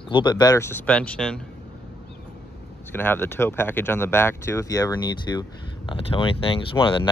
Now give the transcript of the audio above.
A little bit better suspension. It's gonna have the tow package on the back too if you ever need to tow anything. It's one of the